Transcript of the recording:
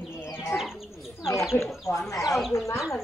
แบกของไหน ขึ้นมาแล้ว